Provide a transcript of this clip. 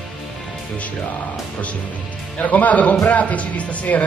che uscirà prossimamente. Mi raccomando, comprate i CD stasera.